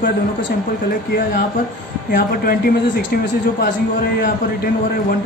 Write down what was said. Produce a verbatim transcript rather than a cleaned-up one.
दोनों का sample collect किया। यहाँ पर यहाँ पर ट्वेंटी में से सिक्सटी में से जो पासिंग हो रहे हैं यहाँ पर रिटर्न हो रहे हैं वन।